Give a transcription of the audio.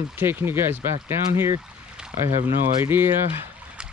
Taking you guys back down here, I have no idea.